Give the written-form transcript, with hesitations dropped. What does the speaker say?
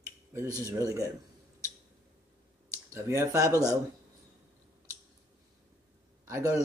But this is really good. So if you're at Five Below, I go to